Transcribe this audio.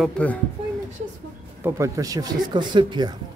Fajne krzesło. Popatrz, to się wszystko sypie.